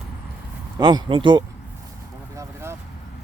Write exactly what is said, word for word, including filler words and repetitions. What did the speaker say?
เอาลงตุ สวัสดีครับสวัสดีครับ